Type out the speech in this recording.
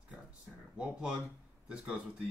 It's got standard wall plug. This goes with the